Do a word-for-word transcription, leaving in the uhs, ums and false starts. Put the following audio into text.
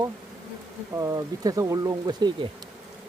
어, 밑에서 올라온 거 세 개.